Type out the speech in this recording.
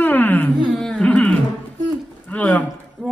Oh yeah.